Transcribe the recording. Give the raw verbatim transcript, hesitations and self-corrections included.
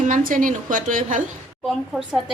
ইমান চেনি নোখোৱাটোৱে ভাল। কম খৰচাতে।